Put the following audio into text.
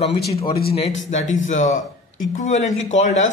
From which it originates, that is equivalently called as